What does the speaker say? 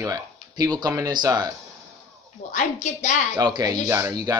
You at? People coming inside. Well, I get that. Okay, you got her. You got.